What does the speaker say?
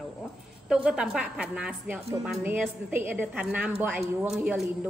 Tu ke tampak panas nya tu manis enti ada tanam ba ayung iya lindu.